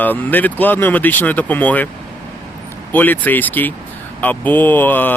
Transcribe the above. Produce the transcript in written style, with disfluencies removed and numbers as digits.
Невідкладної медичної допомоги, поліцейський або